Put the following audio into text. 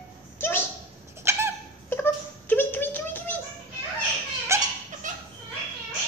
Kiwi. Kiwi, kiwi, kiwi, kiwi.